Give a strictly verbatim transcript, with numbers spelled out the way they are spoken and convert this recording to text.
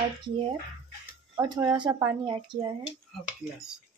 Add की है और थोड़ा सा पानी ऐड किया है। Half glass.